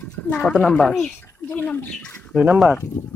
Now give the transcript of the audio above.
কত নাম্বার? 2 নম্বর। 2 নাম্বার।